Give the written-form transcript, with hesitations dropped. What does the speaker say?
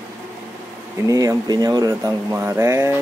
Ini amplinya udah datang kemarin.